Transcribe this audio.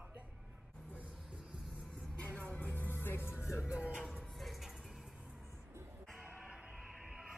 And I'm way too sexy to go on.